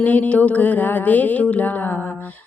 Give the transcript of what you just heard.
नेतो ग राधे तुला.